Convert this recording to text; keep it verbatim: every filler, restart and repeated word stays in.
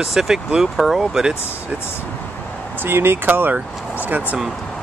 Pacific Blue Pearl, but it's it's it's a unique color. It's got some.